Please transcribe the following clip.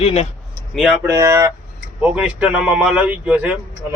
ને આપણે 19 ટન આમાં માલ આવી ગયો છે. અને